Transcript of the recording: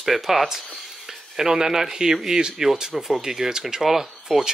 Spare parts. And on that note, here is your 2.4 gigahertz controller, 4